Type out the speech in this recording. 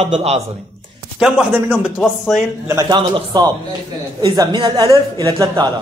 الأعظمي. كم وحده منهم بتوصل لمكان الاخصاب؟ إذا من 1000 إلى 3000.